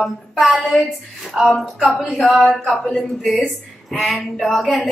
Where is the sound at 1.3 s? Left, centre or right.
Centre.